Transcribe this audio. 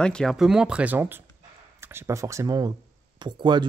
Qui est un peu moins présente. Je sais pas forcément pourquoi du